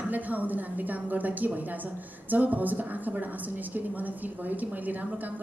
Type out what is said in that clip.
हामीलाई थाहा हुँदैन हामीले काम गर्दा के भइरहेछ। जब भाउजूको आँखाबाट आँसु निस्क्यो नि, मलाई फिल भयो कि मैले राम्रो काम।